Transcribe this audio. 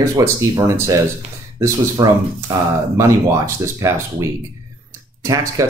Here's what Steve Vernon says. This was from MoneyWatch this past week. Tax cuts.